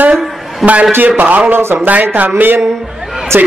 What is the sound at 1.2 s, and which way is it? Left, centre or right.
Speech, right.